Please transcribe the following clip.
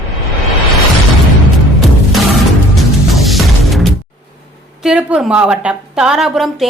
திருப்பூர் மாவட்டம் தாராபுரம்.